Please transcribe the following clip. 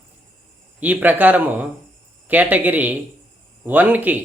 ఈ ప్రకారము కేటగిరీ 1కి.